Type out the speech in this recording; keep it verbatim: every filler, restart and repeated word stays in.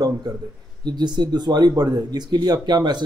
Down कर दे, जिससे दुश्वारी बढ़ जाएगी। इसके लिए आप क्या मैसेज?